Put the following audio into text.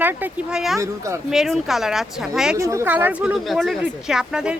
কালারটা কি ভাইয়া? Maroon colour. Maroon colour. আচ্ছা ভাইয়া কিন্তু কালারগুলো বলে দিচ্ছে আপনাদের।